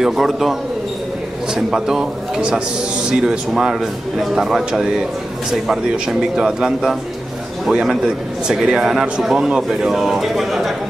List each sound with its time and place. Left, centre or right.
0.0 s a man's voice: centre